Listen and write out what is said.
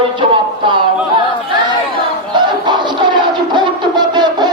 জবাব দাও। পাশ করে আজ ভোট।